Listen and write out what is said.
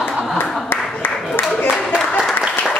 Okay.